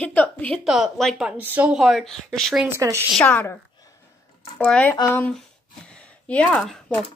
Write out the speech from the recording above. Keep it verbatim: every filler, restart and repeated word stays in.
Hit the hit the like button so hard your screen's gonna shatter. Alright, um, yeah, well.